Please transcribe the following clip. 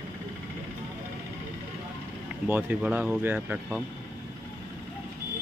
बहुत ही बड़ा हो गया है प्लेटफॉर्म।